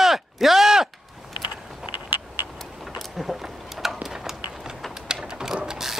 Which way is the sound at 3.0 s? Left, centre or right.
Centre.